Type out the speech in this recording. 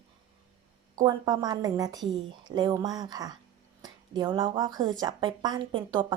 กวนประมาณ 1 นาทีเร็วมากค่ะ เดี๋ยวเราก็คือจะไปปั้นเป็นตัว